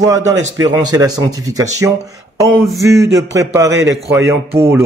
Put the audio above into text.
Foi dans l'espérance et la sanctification, en vue de préparer les croyants pour le